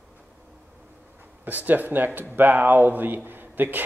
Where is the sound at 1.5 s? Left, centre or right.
Right.